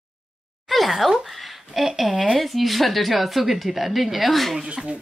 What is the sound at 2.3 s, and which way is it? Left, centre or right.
A woman's voice, centre.